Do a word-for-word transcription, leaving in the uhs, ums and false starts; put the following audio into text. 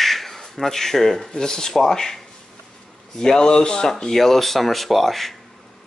I'm not sure. Is this a squash? Yellow, squash. Su- yellow summer squash.